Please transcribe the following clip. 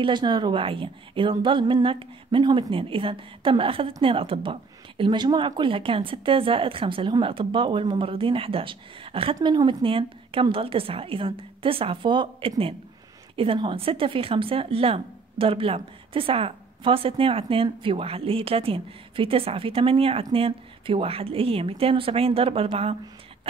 لجنة رباعية، إذا ضل منهم 2، إذا تم أخذ 2 أطباء. المجموعة كلها كان 6 زائد 5 اللي هم أطباء والممرضين 11، أخذت منهم 2، كم ضل؟ 9، إذا 9 فوق 2. إذا هون 6 في 5 لام ضرب لام 9.2 على 2 في 1 اللي هي 30 في 9 في 8 على 2 في 1 اللي هي 270 ضرب 4.